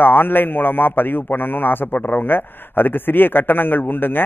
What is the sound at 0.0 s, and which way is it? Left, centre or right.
A man's voice, left.